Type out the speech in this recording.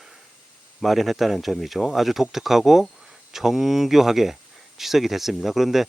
마련했다는 점이죠. 아주 독특하고 정교하게 치석이 됐습니다. 그런데